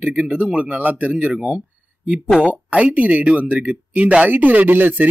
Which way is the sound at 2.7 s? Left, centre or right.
Right.